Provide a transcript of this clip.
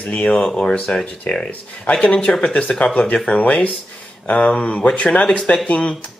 Leo, or Sagittarius. I can interpret this a couple of different ways. What you're not expecting